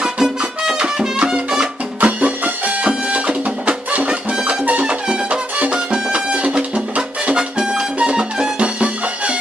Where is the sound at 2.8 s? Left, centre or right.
Right.